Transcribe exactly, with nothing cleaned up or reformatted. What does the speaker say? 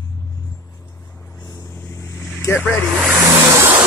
Get ready.